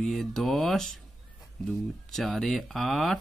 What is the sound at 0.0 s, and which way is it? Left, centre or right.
Speech, centre.